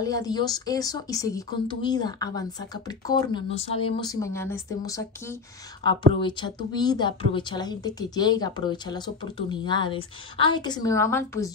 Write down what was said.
A Dios eso y seguí con tu vida. Avanza, Capricornio. No sabemos si mañana estemos aquí. Aprovecha tu vida, aprovecha la gente que llega, aprovecha las oportunidades. Ay, que se me va mal, pues.